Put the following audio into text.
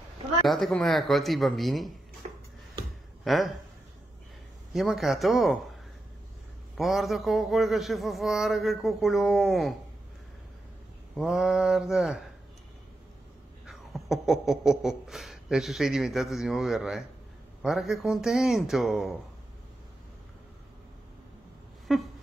Guardate come ha accolto i bambini. Eh? Gli è mancato? Guarda cocolo che si fa fare, quel coccolone. Guarda. Adesso sei diventato di nuovo il re. Guarda che contento.